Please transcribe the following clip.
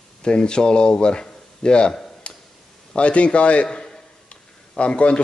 Then it's all over. Yeah. I think I'm going to